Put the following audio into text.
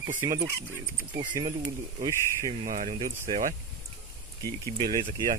Por cima do. Oxi, Maria, meu Deus do céu, olha. Que beleza aqui.